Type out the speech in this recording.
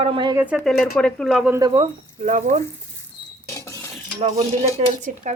গরম হয়ে গেছে, তেলের পর একটু লবণ দেব। লবণ দিলে তেল ছিটকাবে।